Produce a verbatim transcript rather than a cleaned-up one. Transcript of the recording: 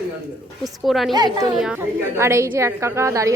পুষ্পরানী কীর্তনিয়া। আর এই যে এক কাকা দাঁড়িয়ে।